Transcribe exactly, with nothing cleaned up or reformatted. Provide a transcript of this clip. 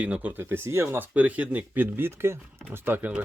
Крутитись. Є у нас перехідник під бітки. Ось так він.